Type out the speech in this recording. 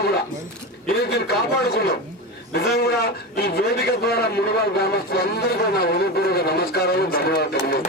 కూడా ఇది దీన్ని కాపాడుకున్నాం. నిజం కూడా ఈ వేదిక ద్వారా ముడివాడ గ్రామస్తులందరూ కూడా నా హృదయపూర్వక నమస్కారాలు, ధన్యవాదాలు తెలియజేస్తున్నాను.